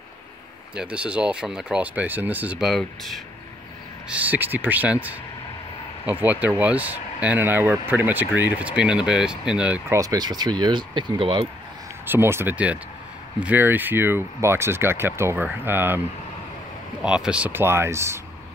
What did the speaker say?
Yeah, this is all from the crawl space, and this is about 60% of what there was. Ann and I were pretty much agreed if it's been in the crawl space for 3 years, it can go out. So most of it did. Very few boxes got kept over. Office supplies.